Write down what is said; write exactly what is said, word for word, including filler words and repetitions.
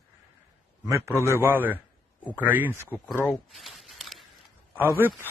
Ми проливали українську кров, а ви.